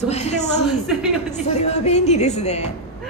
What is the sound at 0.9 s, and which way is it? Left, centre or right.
Speech, centre.